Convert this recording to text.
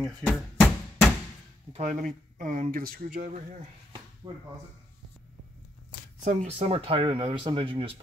Here. Probably let me get a screwdriver here. Go ahead and pause it. Some are tighter than others. Sometimes you can just